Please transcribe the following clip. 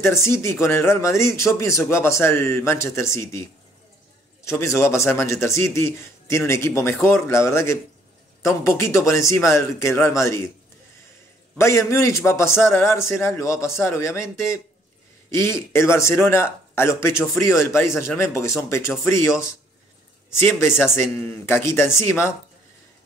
City con el Real Madrid, yo pienso que va a pasar el Manchester City. Yo pienso que va a pasar el Manchester City. Tiene un equipo mejor, la verdad que está un poquito por encima que el Real Madrid. Bayern Múnich va a pasar al Arsenal, lo va a pasar obviamente. Y el Barcelona a los pechos fríos del Paris Saint-Germain, porque son pechos fríos. Siempre se hacen caquita encima.